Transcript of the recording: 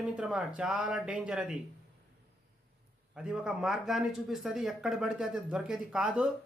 మిత్రమా, చాలా డేంజర్ అది. అది ఒక మార్గాన్ని చూపిస్తుంది, ఎక్కడ పడితే అది దొరికేది కాదు.